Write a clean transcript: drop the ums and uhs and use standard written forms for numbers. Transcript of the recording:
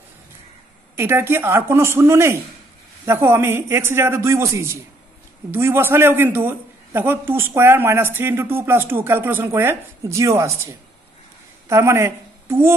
এটার কি আর কোনো শূন্য নেই? দেখো, আমি এক্স জায়গাতে 2 বসিয়েছি, 2 বসালেও কিন্তু দেখো 2 square minus 3 into 2 plus 2 calculation করে 0 আসছে। তার মানে 2।